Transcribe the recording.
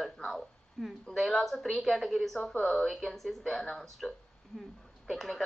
Now. There are also three categories of vacancies they announced. Technical.